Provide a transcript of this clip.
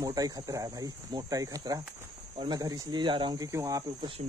मोटा ही खतरा है भाई, मोटा ही खतरा। और मैं घर इसलिए जा रहा हूँ क्योंकि वहाँ पे ऊपर।